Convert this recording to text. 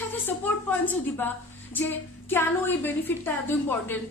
সাথে সাপোর্ট পয়েন্টসও দিবা যে কেন এই বেনিফিটটা এত ইম্পর্টেন্ট।